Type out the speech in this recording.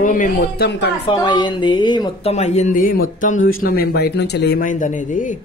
మేము మొత్తం కన్ఫర్మ్ అయ్యింది, మొత్తం అయ్యింది, మొత్తం చూసినాం మేము బయట నుంచి ఏమైంది అనేది.